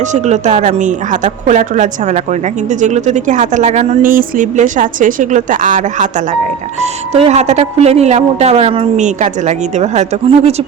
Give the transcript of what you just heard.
সেগুলোতে আর আমি হাতা খোলা টোলার ঝামেলা করি না, কিন্তু যেগুলোতে দেখি হাতা লাগানো নেই, স্লিভলেস আছে, সেগুলোতে আর হাতা লাগাই না। তো ওই হাতাটা খুলে নিলাম, ওটা আবার আমার মেয়ে কাজে লাগিয়ে দেবে হয়তো কোনো কিছু।